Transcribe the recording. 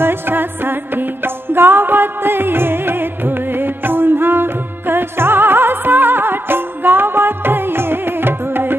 कशासाठी गावात येतोय पुन्हा, कशासाठी गावात येतोय?